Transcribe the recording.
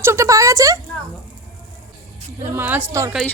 চোপটা পাওয়া গেছে? মাছ তরকারি।